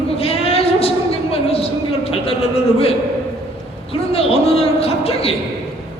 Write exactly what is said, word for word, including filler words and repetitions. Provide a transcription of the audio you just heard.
그리고 계속 성경만 해서 성경을 달달달달 왜? 그런데 어느 날 갑자기.